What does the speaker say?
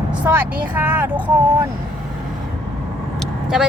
สวัสดีค่ะทุกคน จะไป